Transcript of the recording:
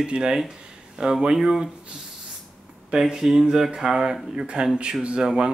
Delay. When you back in the car, you can choose the one.